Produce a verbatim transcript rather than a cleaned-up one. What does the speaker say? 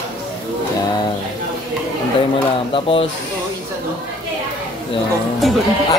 Yan. Antay mo lang. Tapos, yan.